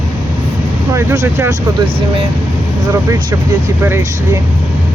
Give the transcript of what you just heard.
Ой, дуже тяжко до зими зробити, щоб діти перейшли.